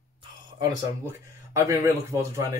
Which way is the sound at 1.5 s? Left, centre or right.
Centre.